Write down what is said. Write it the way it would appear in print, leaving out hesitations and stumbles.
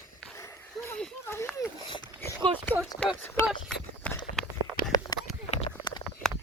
Koş koş koş koş.